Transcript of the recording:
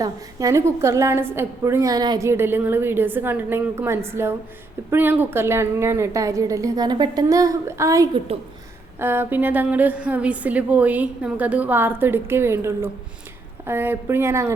ഞാൻ കുക്കറിലാണ് എപ്പോഴും ഞാൻ അരി ഇടൽ. നിങ്ങൾ വീഡിയോസ് കണ്ടിട്ടുണ്ടെങ്കിൽ നിങ്ങൾക്ക് മനസ്സിലാവും. എപ്പോഴും ഞാൻ കുക്കറിലാണ് കേട്ടോ അരി ഇടൽ. കാരണം പെട്ടെന്ന് ആയി കിട്ടും. പിന്നെ അതങ്ങോട്ട് വിസിൽ പോയി നമുക്കത് വാർത്തെടുക്കേ വേണ്ടുള്ളൂ. എപ്പോഴും ഞാൻ അങ്ങനെ.